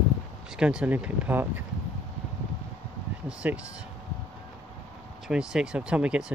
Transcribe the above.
Just going to Olympic Park. 6:26. By the time I get to